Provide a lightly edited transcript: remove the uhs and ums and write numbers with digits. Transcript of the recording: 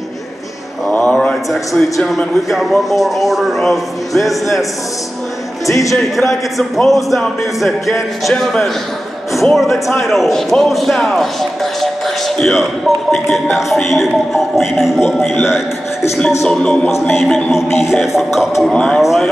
All right, actually, gentlemen, we've got one more order of business. DJ, can I get some pose down music? And gentlemen, for the title, pose down. Yeah, we get that feeling. We do what we like. It's lit so no one's leaving. We'll be here for a couple nights. All right.